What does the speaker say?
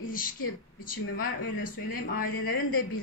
İlişki biçimi var, öyle söyleyeyim. Ailelerin de.